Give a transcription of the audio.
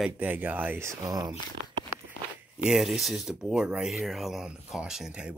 Like that, guys. Yeah, this is the board right here. Hold on, the caution table.